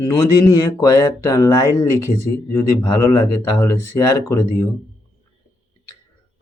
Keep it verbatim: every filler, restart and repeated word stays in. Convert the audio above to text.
নদী নিয়ে কয়েকটা লাইন লিখেছি, যদি ভালো লাগে তাহলে শেয়ার করে দিও।